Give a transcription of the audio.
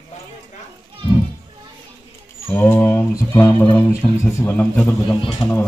ఓం శుక్లాంబరధరం విష్ణుం శశివర్ణం చతుర్భుజం ప్రసన్న.